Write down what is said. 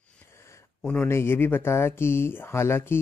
उन्होंने ये भी बताया कि हालांकि।